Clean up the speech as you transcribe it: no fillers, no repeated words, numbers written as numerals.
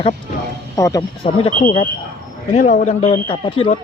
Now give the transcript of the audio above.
ครับ ต่อจากสมเมื่อสักครู่ครับ ทีนี้เรายังเดินกลับมาที่รถ